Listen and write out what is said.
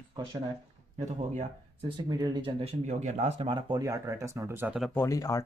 Question है, ये तो हो गया। Cystic medial degeneration भी हो गया। लास्ट हमारा पॉलीआर्टराइटिस नोडोसा, तो पॉली।